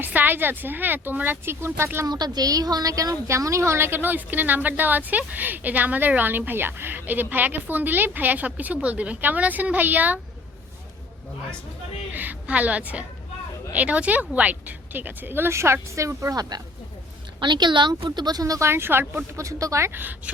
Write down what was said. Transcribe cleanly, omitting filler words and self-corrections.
Size আছে, হ্যাঁ, তোমরা চিকুন পাতলা মোটা যেই হও না কেন, যেমনই হও না কেন, স্ক্রিনে নাম্বার দেওয়া আছে। এই যে আমাদের রনি ভাইয়া, এই যে ভাইয়াকে ফোন দিলে ভাইয়া সব কিছু বলে দেবে। কেমন আছেন ভাইয়া? ভালো আছে। এটা হচ্ছে হোয়াইট, ঠিক আছে। এগুলো শর্টসের উপর হবে। অনেকে লং পরতে পছন্দ করেন, শর্ট পরতে পছন্দ করেন।